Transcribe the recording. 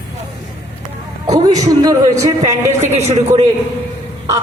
খুবই সুন্দর হয়েছে, প্যান্ডেল থেকে শুরু করে।